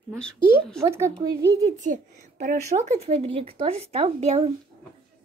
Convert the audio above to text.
И вот, как вы видите, порошок от Фаберлик тоже стал белым.